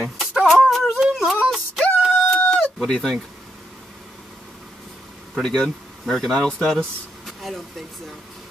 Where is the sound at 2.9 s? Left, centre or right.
Centre.